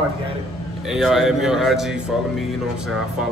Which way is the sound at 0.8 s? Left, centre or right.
Centre.